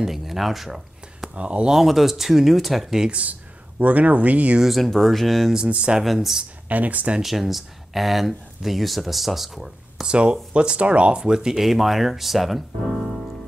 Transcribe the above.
Ending and outro. Along with those two new techniques, we're going to reuse inversions and sevenths and extensions and the use of a sus chord. So let's start off with the A minor 7.